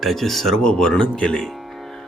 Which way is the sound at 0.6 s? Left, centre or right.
Left.